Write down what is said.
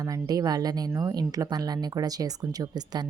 అండి. వాళ్ళ నేను ఇంట్లో పనులన్నీ కూడా చేసుకుని చూపిస్తాను.